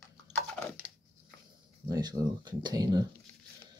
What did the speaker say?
Nice little container.